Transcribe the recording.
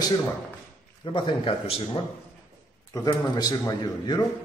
Σύρμα. Δεν παθαίνει κάτι το σύρμα. Το δένουμε με σύρμα γύρω-γύρω.